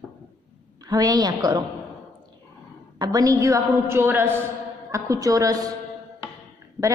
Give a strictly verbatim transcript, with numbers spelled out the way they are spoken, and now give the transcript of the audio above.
હવે અહીંયા કરો. આ બની ગયું આપણું ચોરસ, આખું ચોરસ. બરાબર.